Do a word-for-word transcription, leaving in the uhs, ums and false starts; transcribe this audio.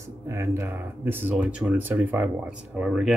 And uh, this is only two hundred seventy-five watts. However, again,